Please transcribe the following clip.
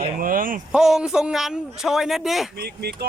ไอ้เมือง พระองค์ทรงงานโชยเน็ตดิ มีกล้อง